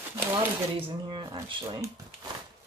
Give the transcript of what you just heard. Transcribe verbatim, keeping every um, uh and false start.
There's a lot of goodies in here, actually.